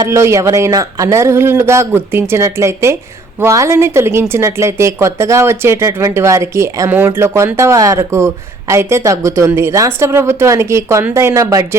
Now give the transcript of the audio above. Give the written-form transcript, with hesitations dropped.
లో ఎవరైనా అనర్హులుగా గుర్తించినట్లయితే వాళ్ళని తొలగించినట్లయితే కొత్తగా వచ్చేటటువంటి వారికి అమౌంట్లో కొంతవరకు అయితే తగ్గుతుంది. రాష్ట్ర ప్రభుత్వానికి కొంతైనా బడ్జెట్.